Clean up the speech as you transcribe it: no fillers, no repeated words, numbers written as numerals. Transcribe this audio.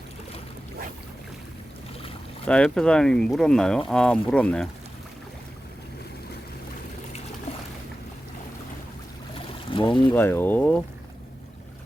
자, 옆에 사장님 물었나요? 아, 물었네요. 뭔가요?